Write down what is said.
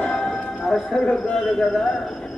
అసలు కాదు కదా.